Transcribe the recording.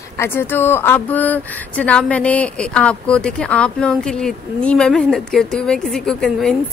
अच्छा, तो अब जनाब मैंने आपको देखें, आप लोगों के लिए इतनी मैं मेहनत करती हूँ, मैं किसी को कन्विंस।